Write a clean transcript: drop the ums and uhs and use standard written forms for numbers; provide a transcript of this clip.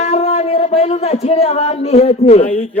ನೀರು ಬಯಲುದ ಹಚ್ಚಿಡಿ ಅದ ನೀ ಹೇಳ್ತಿ. ಈಗ.